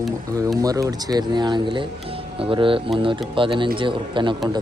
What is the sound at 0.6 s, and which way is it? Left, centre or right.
A man's voice, centre.